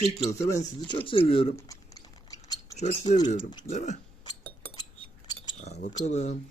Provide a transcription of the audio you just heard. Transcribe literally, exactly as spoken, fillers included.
Tek de olsa ben sizi çok seviyorum. Çok seviyorum, değil mi? Al bakalım.